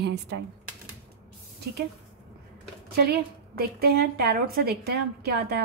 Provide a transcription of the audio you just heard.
हैं इस टाइम। ठीक है, चलिए देखते हैं, टैरोट से देखते हैं क्या आता है।